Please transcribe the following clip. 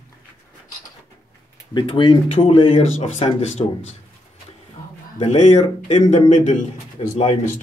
Between two layers of sandstones. Oh, wow. The layer in the middle is limestone.